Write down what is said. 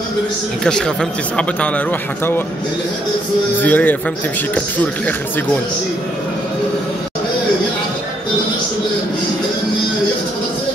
مكشخه فهمتي، صعبتها على روحها توا الجزيريه فهمتي باش يكبشوا لك الآخر seconde.